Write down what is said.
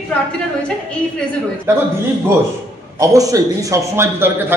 প্রার্থীরা রয়েছেন এই ফ্রেজে রয়েছে। দেখো, দিলীপ ঘোষ অবশ্যই তিনি সবসময় বিতর্কে।